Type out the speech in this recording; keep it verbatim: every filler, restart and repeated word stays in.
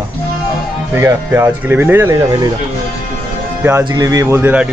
ठीक है, प्याज के लिए भी ले जा, ले जा भाई ले जा, प्याज के लिए भी बोल दे।